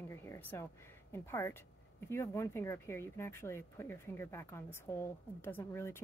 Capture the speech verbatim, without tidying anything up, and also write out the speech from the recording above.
Finger here. So in part, if you have one finger up here, you can actually put your finger back on this hole and it doesn't really change.